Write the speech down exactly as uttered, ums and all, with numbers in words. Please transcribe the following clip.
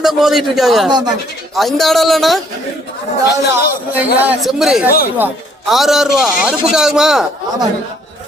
தான் மோதிட்டு இருக்காங்க. இந்த ஆடலண்ணா செம்மறி ஆறு ஆறு ரூபா. அறுப்புக்கு ஆகுமா?